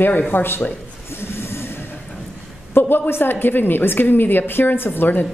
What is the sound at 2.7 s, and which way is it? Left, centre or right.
A woman's voice, left.